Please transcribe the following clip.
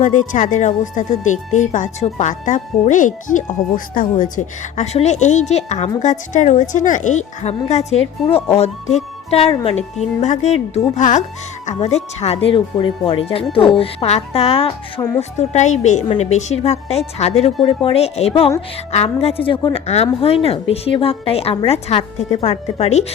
আমাদের ছাদের অবস্থা তো দেখতেই পাচ্ছ, পাতা পড়ে কি অবস্থা হয়েছে। আসলে এই যে আম গাছটা রয়েছে না, এই আম গাছের পুরো অর্ধেকটার মানে 3 ভাগের 2 ভাগ আমাদের ছাদের উপরে পড়ে, জানো তো। পাতা সমস্তটাই মানে বেশিরভাগটাই ছাদের উপরে পড়ে এবং আম গাছে যখন আম হয় না, বেশিরভাগটাই আমরা ছাদ থেকে পারতে পারি।